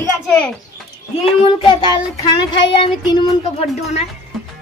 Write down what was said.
ঠিক আছে, তৃণমূলকে তাহলে খানা খাইয়ে আমি তৃণমূলকে ভোট দেবো না।